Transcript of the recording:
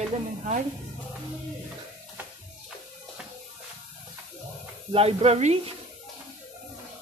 Element High. Library.